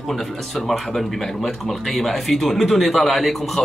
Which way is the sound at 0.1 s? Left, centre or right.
Centre.